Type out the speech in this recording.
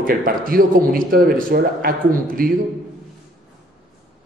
El Partido Comunista de Venezuela ha cumplido.